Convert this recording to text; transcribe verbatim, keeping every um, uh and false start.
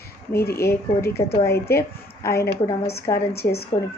మీరు ఏ కోరికతో అయితే ఆయనకు నమస్కారం చేసుకొని.